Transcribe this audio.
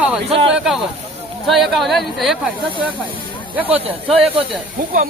651, 651, 61, 661, 71, 671.